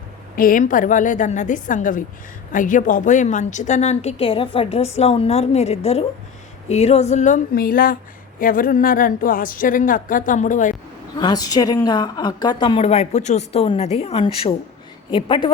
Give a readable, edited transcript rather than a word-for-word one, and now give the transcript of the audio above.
ఏం పర్వాలేదన్నది సంగవి. అయ్యో బాబోయ్, మంచితనానికి కేర్ ఆఫ్ అడ్రస్లా ఉన్నారు మీరిద్దరూ. ఈ రోజుల్లో మీలా ఎవరున్నారంటూ ఆశ్చర్యంగా అక్క తమ్ముడు వైపు చూస్తూ ఉన్నది అంశు. ఇప్పటి.